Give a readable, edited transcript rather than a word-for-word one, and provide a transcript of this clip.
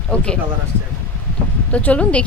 ওকে, colour আসছে এখন। তো চলুন দেখি।